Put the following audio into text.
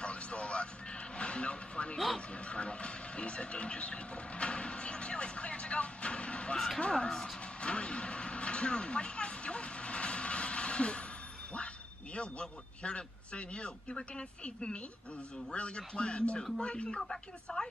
Probably still alive. No funny business, honey. These are dangerous people. Team 2 is clear to go. This cast. 3, 2. What are you guys doing? What? You. We're here to save you. You were gonna save me? It was a really good plan, too. Well, I can go back inside.